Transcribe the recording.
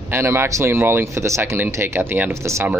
And I'm actually enrolling for the second intake at the end of the summer.